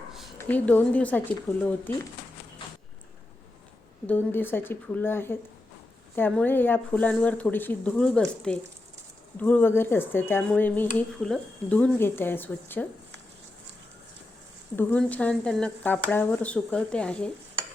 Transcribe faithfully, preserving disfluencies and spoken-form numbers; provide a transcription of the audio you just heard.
ही दोन दिवसाची फुलं होती, दोन दिवसाची फुलं आहेत, त्यामुळे या फुलांवर थोडीशी धूळ बसते, धूळ वगैरे असते, त्यामुळे मी ही फुलं धुवून घेते आहे स्वच्छ. धुवून छान त्यांना कापडावर सुकवते आहे.